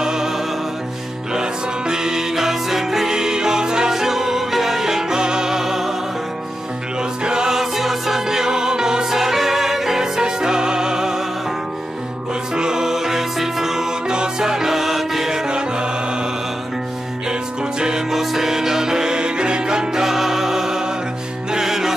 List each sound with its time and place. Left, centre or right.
0.0 s music: right
3.1 s music: right
7.0 s music: right
7.5 s music: centre
12.5 s music: right
15.4 s music: right
17.3 s music: right
18.1 s music: centre